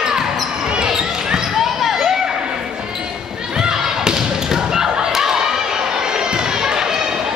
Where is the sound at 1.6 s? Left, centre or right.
Centre.